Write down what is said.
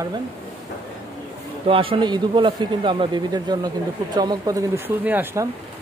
পারবেন। তো আসলে ঈদ উপলক্ষে কিন্তু আমরা বেবিদের জন্য কিন্তু খুব চমকপ্রদ কিন্তু শুজ নিয়ে আসলাম।